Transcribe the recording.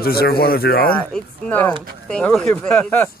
Deserve one of your own? It's no, thank you. But it's